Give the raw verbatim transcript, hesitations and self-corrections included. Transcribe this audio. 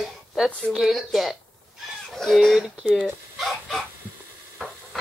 That's scaredy cat. Scaredy cat.